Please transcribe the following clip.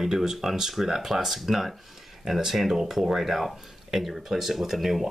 You do is unscrew that plastic nut and this handle will pull right out and you replace it with a new one.